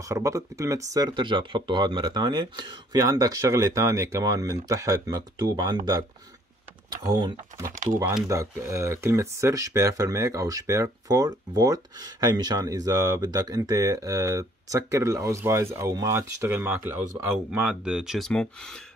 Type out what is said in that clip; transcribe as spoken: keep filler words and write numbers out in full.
خربطت بكلمة السر ترجع تحطه هذا مرة تانية. في عندك شغلة تانية كمان من تحت مكتوب عندك هون، مكتوب عندك آه، كلمة السر Sperrvermerk أو Sperrwort. هاي مشان إذا بدك أنت آه، تسكر ال Ausweis أو ما عاد تشتغل معك ال Ausweis أو ما عاد شو اسمه.